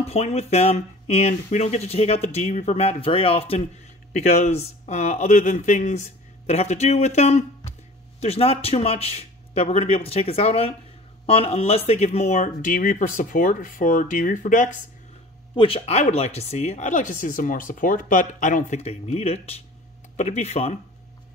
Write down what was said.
Point with them, and we don't get to take out the D-Reaper mat very often because other than things that have to do with them, there's not too much that we're going to be able to take this out on unless they give more D-Reaper support for D-Reaper decks, which I would like to see. I'd like to see some more support, but I don't think they need it. But it'd be fun.